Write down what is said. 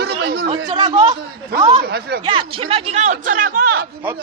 어쩌라고? 어? 야, 김학의가 어쩌라고?